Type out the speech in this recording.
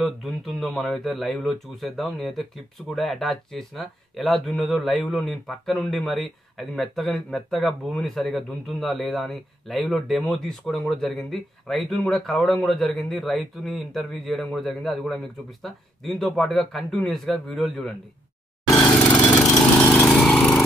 దున్నుతుందో మనమైతే లైవ్లో చూసేద్దాం. నేనైతే క్లిప్స్ కూడా అటాచ్ చేసిన, ఎలా దున్నదో లైవ్లో నేను పక్క నుండి మరి అది మెత్తగా భూమిని సరిగా దున్నుతుందా లేదా అని లైవ్లో డెమో తీసుకోవడం కూడా జరిగింది. రైతుని కూడా కలవడం కూడా జరిగింది, రైతుని ఇంటర్వ్యూ చేయడం కూడా జరిగింది. అది కూడా మీకు చూపిస్తా. దీంతో పాటుగా కంటిన్యూస్గా వీడియోలు చూడండి.